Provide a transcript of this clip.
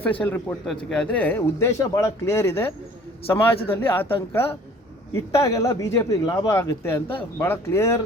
FSL report ತರಿಸೋಕ್ಕೆ. ಆದರೆ ಉದ್ದೇಶ ಭಾಳ ಕ್ಲಿಯರ್ ಇದೆ. ಸಮಾಜದಲ್ಲಿ ಆತಂಕ ಇಟ್ಟಾಗೆಲ್ಲ ಬಿಜೆಪಿಗೆ ಲಾಭ ಆಗುತ್ತೆ ಅಂತ ಭಾಳ ಕ್ಲಿಯರ್.